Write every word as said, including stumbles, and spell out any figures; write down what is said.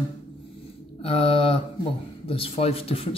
Uh, well, there's five different